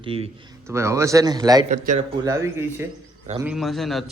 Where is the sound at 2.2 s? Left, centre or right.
Centre.